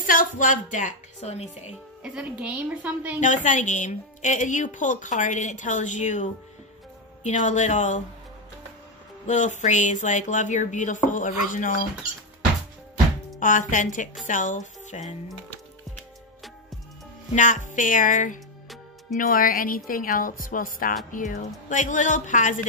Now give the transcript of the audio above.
Self-love deck. So let me see. Is it a game or something? No, it's not a game. You pull a card and it tells you, you know, a little phrase like love your beautiful, original, authentic self, and not fair nor anything else will stop you. Like little positive.